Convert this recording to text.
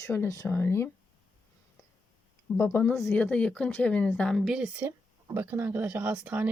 Şöyle söyleyeyim. Babanız ya da yakın çevrenizden birisi, bakın arkadaşlar, hastane.